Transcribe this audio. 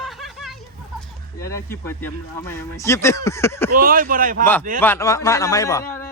เดี๋ยวได้คลิปข่อยเตรียมเอาไหมเอาไหม คลิปที่ โอ้ยบ่ได้ภาพเด็ด วาดเอาไหมบ่